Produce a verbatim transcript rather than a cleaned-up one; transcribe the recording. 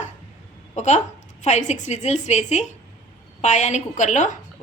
ఒక five six whistles వేసి పాయాని కుక్కర్లో.